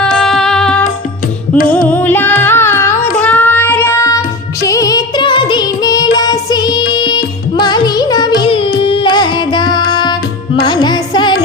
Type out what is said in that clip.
ಮೂಲಾಧಾರ ಕ್ಷೇತ್ರದಿ ನೆಲಸಿ ಮಲಿನವಿಲ್ಲದ ಮನಸ್ಸನು.